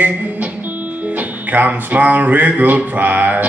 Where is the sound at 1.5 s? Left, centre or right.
Right.